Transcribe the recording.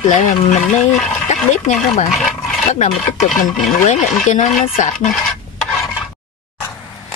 Lại mình mới tắt bếp nha các bạn. Bắt đầu mình tiếp tục mình quấy lên cho nó sệt nha.